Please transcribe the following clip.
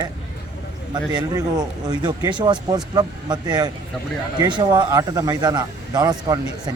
ಮತ್ತು ಎಲ್ರಿಗೂ ಇದು ಕೇಶವ ಸ್ಪೋರ್ಟ್ಸ್ ಕ್ಲಬ್ ಮತ್ತು ಕೇಶವ ಆಟದ ಮೈದಾನ, ಡಾಲರ್ಸ್ ಕಾಲೋನಿ.